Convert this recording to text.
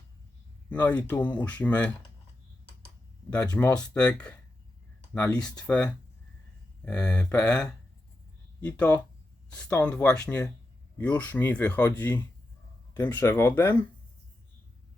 No i tu musimy dać mostek na listwę PE i to stąd właśnie już mi wychodzi tym przewodem.